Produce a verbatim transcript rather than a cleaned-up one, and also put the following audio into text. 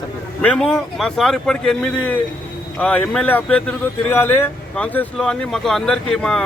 మేము మా సార్ ఇప్పటికి ఎనిమిది ఆ, ఎమ్మెల్యే అభ్యర్థులకు తిరగాలి కాన్స్టిట్యూన్సీలో అని మాకు అందరికీ మా.